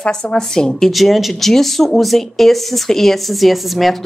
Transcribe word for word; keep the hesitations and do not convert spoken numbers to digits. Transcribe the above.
Façam assim. E diante disso, usem esses e esses e esses métodos.